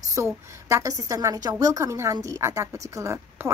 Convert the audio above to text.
So that assistant manager will come in handy at that particular point.